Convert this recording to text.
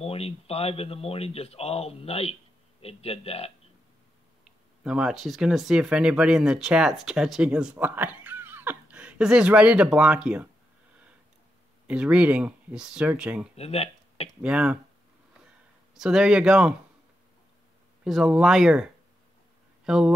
Morning, 5 in the morning, just all night it did that. Now watch, he's going to see if anybody in the chat's catching his lie. Because he's ready to block you. He's reading. He's searching. And that, Yeah. So there you go. He's a liar. He'll